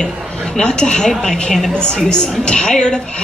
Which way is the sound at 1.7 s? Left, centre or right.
Left.